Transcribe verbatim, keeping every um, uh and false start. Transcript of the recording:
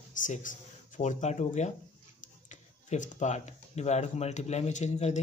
Six. Fourth part हो गया। Fifth part, divide को मल्टीप्लाई में चेंज कर देंगे।